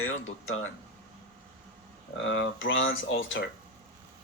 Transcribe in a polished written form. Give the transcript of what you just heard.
노단. Bronze altar.